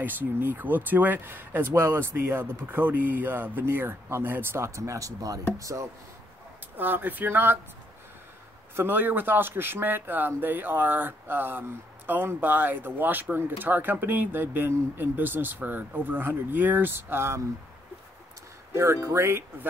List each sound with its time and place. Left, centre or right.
0.0 s speech: right
6.8 s speech: right
8.7 s speech: right
19.0 s speech: right